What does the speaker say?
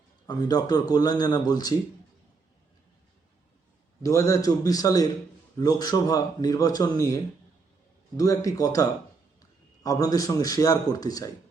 আমি ডক্টর কল্যাণ জানা বলছি। 2024 সালের লোকসভা নির্বাচন নিয়ে দু একটি কথা আপনাদের সঙ্গে শেয়ার করতে চাই।